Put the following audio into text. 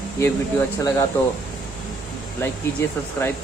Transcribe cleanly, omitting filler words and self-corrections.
ये वीडियो अच्छा लगा तो लाइक कीजिए, सब्सक्राइब।